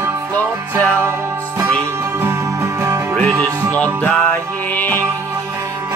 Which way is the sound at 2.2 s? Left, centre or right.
Right.